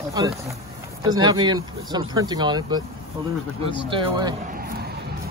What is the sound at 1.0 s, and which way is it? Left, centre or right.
Speech, centre.